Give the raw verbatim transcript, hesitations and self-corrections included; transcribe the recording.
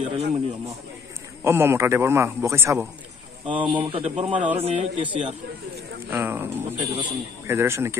O Mamata Debbarma bokai sabo? Mamata Debbarma oroni K C R Federation. Federation.